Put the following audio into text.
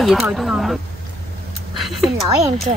Vậy thôi chứ ngon lắm. Xin lỗi em chưa.